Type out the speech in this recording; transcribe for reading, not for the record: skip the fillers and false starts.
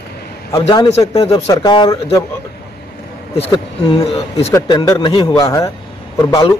अब जान ही सकते हैं, जब सरकार जब इसका टेंडर नहीं हुआ है और बालू।